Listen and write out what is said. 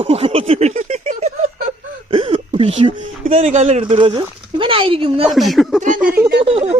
ഇതാരും കല്ലെടുത്തു. ഇവനായിരിക്കും. ഇത്രയും നേരം ഇല്ലാത്തത്.